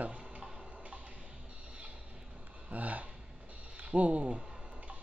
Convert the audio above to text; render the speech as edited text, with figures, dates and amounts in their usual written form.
Whoa.